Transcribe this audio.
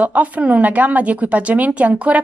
Offrono una gamma di equipaggiamenti ancora.